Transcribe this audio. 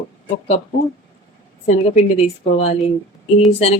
ఒక కప్పు శనగపిండి తీసుకోవాలి. ఈ శనగ.